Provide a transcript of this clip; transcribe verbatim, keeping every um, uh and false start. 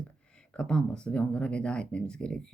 kapanması ve onlara veda etmemiz gerekiyor.